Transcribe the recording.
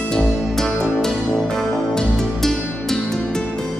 (no speech)